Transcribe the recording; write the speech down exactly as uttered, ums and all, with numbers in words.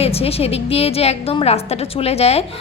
সেদিক দিয়ে যে একদম রাস্তাটা চলে যায়।